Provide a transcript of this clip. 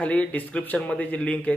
खाली डिस्क्रिप्शनमध्ये जी लिंक आहे.